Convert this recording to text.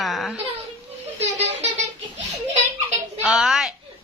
โอ้ย